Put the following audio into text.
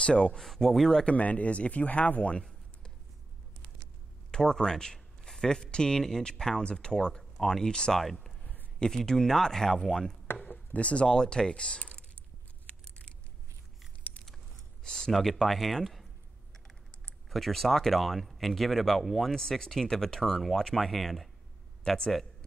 So what we recommend is if you have one, torque wrench, 15 inch pounds of torque on each side. If you do not have one, this is all it takes. Snug it by hand, put your socket on, and give it about 1/16 of a turn. Watch my hand. That's it.